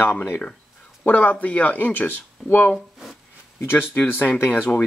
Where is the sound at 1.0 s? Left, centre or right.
Left.